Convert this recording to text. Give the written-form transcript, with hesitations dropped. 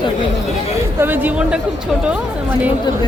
তবে জীবনটা খুব ছোট, মানে।